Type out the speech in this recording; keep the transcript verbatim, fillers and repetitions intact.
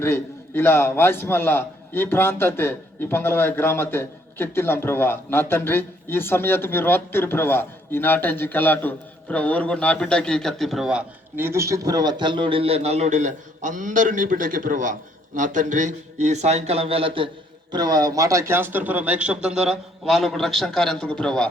ఇలా వాసి మళ్ళా ఈ ప్రాంతతే, ఈ పంగలవాయి గ్రామతే కెత్తిల్లాం ప్రభా. నా తండ్రి, ఈ సమయత మీరు రొత్తిరు ప్రభా. ఈ నాటంజి కెలాటు ప్రభా, ఓరుగు నా బిడ్డకి కెత్తి ప్రభా. నీ దృష్టి ప్రభా, తెల్లోడిల్లే నల్లోడిల్లే అందరూ నీ బిడ్డకి ప్రభా. నా తండ్రి, ఈ సాయంకాలం వేళతే ప్రభా మాట క్యాన్సర్ ప్రభా, మైక్ శబ్దం ద్వారా వాళ్ళు కూడా రక్షణ కార్యం ప్రభా.